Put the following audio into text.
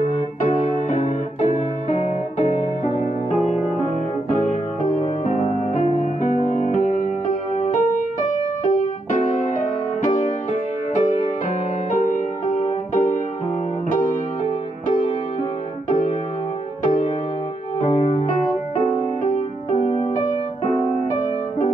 (no speech)